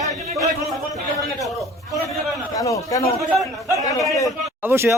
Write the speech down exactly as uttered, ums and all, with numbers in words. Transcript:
কেন কেন? অবশ্যই।